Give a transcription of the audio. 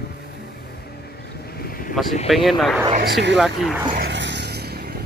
Masih pengen aku kesini lagi.